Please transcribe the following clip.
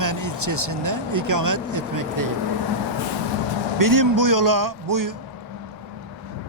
İlçesinde ikamet etmekteyim. Benim bu yola, bu